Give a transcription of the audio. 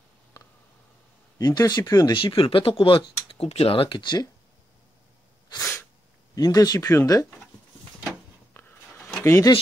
인텔 CPU인데 CPU를 뺐다 꼽진 않았겠지? 인텔 CPU인데? 그러니까 인텔.